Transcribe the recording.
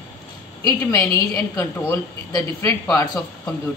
It manage and control the different parts of computer.